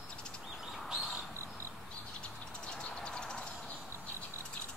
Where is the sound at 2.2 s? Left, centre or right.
Centre.